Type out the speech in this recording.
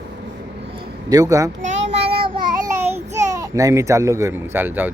देऊ का? नाही, मला भरायचंय. नाही, मी चाललो घर मग. चाल, जाऊ.